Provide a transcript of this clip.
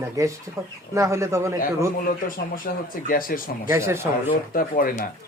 না, গ্যাস না হলে তখন একটু রোদ। মূলত সমস্যা হচ্ছে গ্যাসের সমস্যা, গ্যাসের সমস্যা। রোদটা পড়ে না।